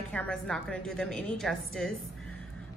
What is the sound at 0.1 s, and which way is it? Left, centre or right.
A woman's voice, centre.